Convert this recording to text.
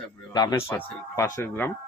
রামেশ্বর, পাশের গ্রাম।